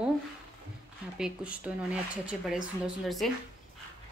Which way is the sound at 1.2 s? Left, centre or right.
Centre.